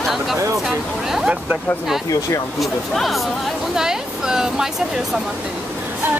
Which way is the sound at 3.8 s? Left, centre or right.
Centre.